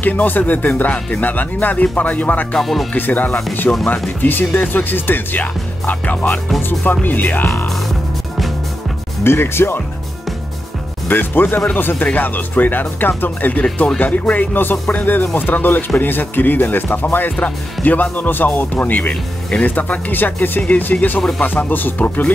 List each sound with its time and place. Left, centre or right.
0.0 s speech: left
2.6 s speech: centre
2.9 s speech: left
9.2 s speech: left
11.1 s speech: left
20.6 s speech: left